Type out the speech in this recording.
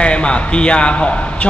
Mà Kia họ cho.